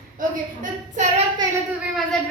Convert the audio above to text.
Okay, तर सर्वात पहिलं तुम्ही माझा.